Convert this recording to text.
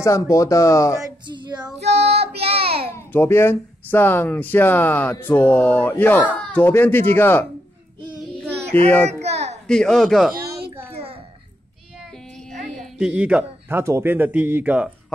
善博的左边，左边上下左右，左边第几个？第二个，第二个，第一个，他左边的第一个。